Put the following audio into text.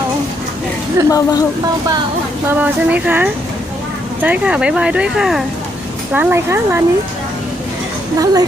เบาๆ เบา เบาๆใช่ไหมคะ ใช่ค่ะบ๊ายบายด้วยค่ะ ร้านอะไรคะร้านนี้ ร้านอะไร